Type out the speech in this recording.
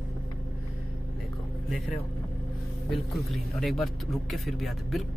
देखो, देख रहे हो, बिल्कुल क्लीन। और एक बार रुक के फिर भी आते, बिल्कुल।